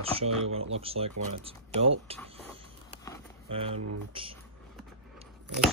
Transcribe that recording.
I'll show you what it looks like when it's built. And this